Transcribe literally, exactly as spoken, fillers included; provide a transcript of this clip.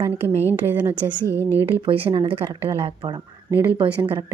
దానికి main reason వచ్చేసి needle position అనేది కరెక్ట్గా లేకపోవడం. Needle position correct.